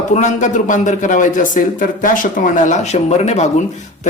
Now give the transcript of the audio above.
अपूर्णांकात रूपांतर करावायचे असेल तर त्या शतमानाला 100ने भागून.